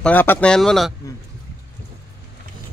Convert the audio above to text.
Pangapat na yan mo na.